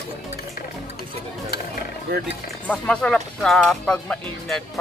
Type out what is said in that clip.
Verdict. Mas masarap siya pag mainit.